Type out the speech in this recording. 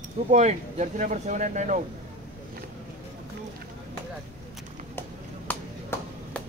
2 point, jersey number 7 and 9 out.